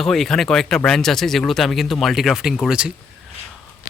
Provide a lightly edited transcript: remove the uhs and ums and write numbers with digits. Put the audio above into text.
দেখো এখানে কয়েকটা ব্রাঞ্চ আছে যেগুলোতে আমি কিন্তু মাল্টিগ্রাফটিং করেছি।